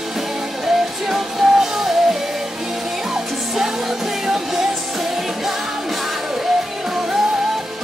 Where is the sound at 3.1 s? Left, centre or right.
Centre.